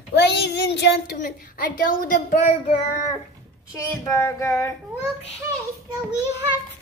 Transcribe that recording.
Ladies and gentlemen, I'm done with the burger. Cheeseburger. Okay, so we have